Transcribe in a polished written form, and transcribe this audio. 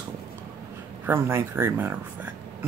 School. From ninth grade, matter of fact.